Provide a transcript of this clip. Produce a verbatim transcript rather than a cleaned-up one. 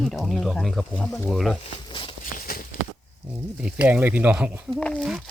ดอก นี่ดอกหนึงครับผมเวอร์เลย โอ้ยได้แกงเลยพี่น้อง